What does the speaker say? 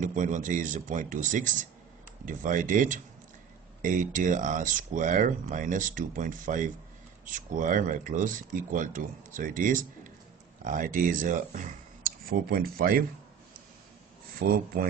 0.13 is 0.26 divided 8 square minus 2.5 square, right close, equal to, so it is 4.5.